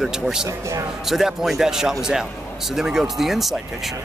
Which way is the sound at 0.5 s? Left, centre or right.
Right.